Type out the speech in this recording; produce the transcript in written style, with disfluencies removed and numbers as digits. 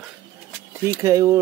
ठीक है, वो।